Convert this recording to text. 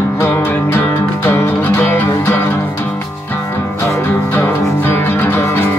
Rowing your boat, Brother John? Are you rowing your boat?